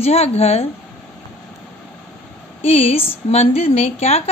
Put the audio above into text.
गिरजाघर इस मंदिर में क्या।